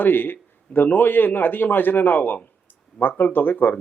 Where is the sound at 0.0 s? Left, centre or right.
Left.